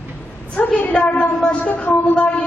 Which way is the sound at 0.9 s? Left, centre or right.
Left.